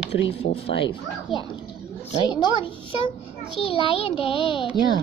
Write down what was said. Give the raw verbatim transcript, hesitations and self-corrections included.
Three, four, five. Yeah. Right? No, it's a sea lion there. Yeah.